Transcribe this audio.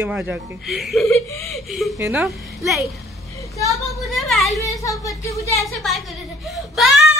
वहां जाके, है ना? नहीं, सब मुझे महल में सब बच्चे मुझे ऐसे बाय कर रहे थे, बाय।